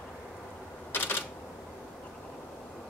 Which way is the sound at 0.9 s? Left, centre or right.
Left.